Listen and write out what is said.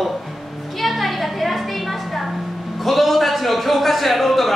月明かりが照らしていました。子供たちの教科書やノートが。